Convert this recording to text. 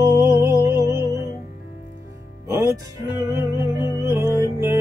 But should I